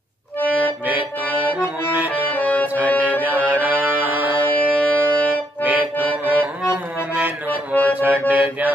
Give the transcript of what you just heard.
وے توں مینوں چھڈ جانا، وے توں مینوں چھڈ۔